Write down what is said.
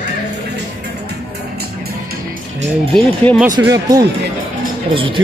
Е, одеве тия маса беа пълни. Разотива.